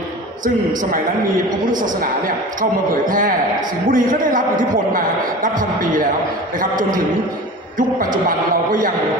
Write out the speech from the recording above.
ซึ่งสมัยนั้นมีพระพุทธศาสนาเนี่ยเข้ามาเผยแพร่สิงห์บุรีก็ได้รับอิทธิพลมานับพันปีแล้วนะครับ จนถึงยุคปัจจุบันเราก็ยัง